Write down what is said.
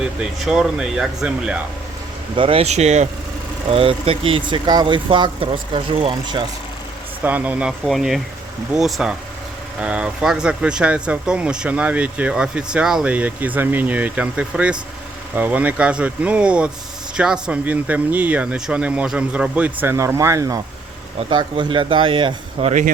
Чорний, як земля. До речі, такий цікавий факт розкажу вам зараз. Стану на фоні буса. Факт заключається в тому, що навіть офіціали, які замінюють антифриз, вони кажуть, ну от з часом він темніє, нічого не можемо зробити, це нормально. Отак виглядає оригінал.